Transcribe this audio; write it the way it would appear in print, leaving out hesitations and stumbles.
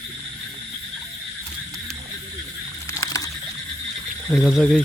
দেখা যাক এই।